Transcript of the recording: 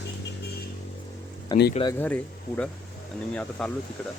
आणि इकडं घर आहे पुढं आणि मी आता चाललो तिकडं.